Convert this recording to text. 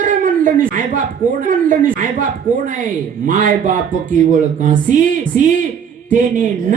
म्हणलं मायबाप कोण म्हणलं, मायबाप कोण आहे? मायबाप केवळ कासी सी तेने.